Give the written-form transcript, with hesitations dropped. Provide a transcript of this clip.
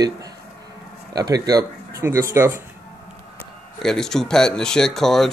I picked up some good stuff. I got these two Pat and the Shit cards.